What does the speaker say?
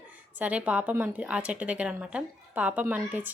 సరే పాపం ఆ చెట్టు దగ్గర అనమాట. పాపం అనిపించి.